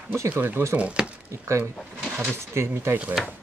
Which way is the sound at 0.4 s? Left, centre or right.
Right.